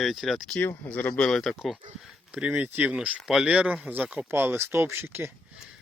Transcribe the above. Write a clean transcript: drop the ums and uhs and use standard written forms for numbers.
Рядків, зробили таку примітивну шпалеру, закопали стовпчики.